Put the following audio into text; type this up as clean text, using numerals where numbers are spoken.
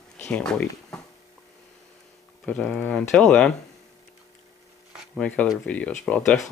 Can't wait. But until then, I'll make other videos, but I'll definitely